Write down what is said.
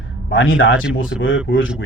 많이 나아진 모습을 보여주고.